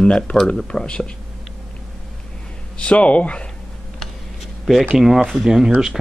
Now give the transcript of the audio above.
That part of the process. So, backing off again, here's